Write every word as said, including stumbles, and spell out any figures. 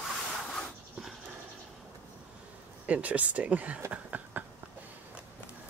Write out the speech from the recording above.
Interesting.